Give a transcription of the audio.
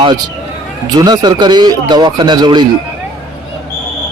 आज जुना सरकारी दवाखान्याजवळील.